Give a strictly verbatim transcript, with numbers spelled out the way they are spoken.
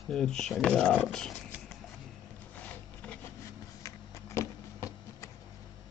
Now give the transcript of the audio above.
Let's check it out.